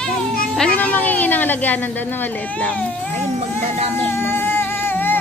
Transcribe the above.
Pwede ba manghingi ng lagyanan doon na maliit lang? Ay, magdadamo.